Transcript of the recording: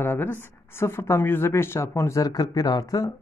Beraberiz. 0 tam %5 çarpı 10 üzeri 41 artı.